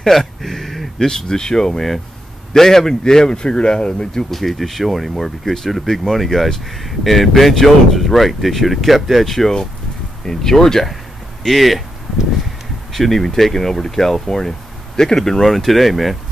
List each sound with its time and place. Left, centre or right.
0.0 s a sound: centre
1.0 s speech: centre
4.3 s speech: centre
12.9 s speech: centre